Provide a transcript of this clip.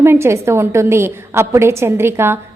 చేస్తూ ఉంటుంది. అప్పుడే చంద్రిక.